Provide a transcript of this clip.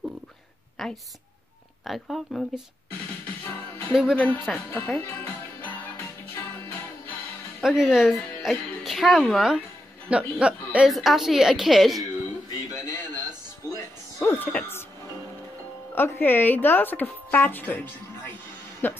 Ooh, nice. I like horror movies. Blue ribbon percent, okay. Okay, there's a camera. No, no, there's actually a kid. The banana splits. Ooh, tickets. Okay, that's like a factory. No,